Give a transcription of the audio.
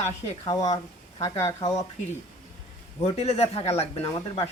আসে খাওয়া থাকা খাওয়া ফ্রি, হোটেলে যা থাকা লাগবে না, আমাদের বাসায়।